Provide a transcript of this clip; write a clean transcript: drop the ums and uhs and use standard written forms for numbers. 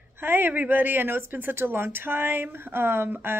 Hi everybody, I know it's been such a long time.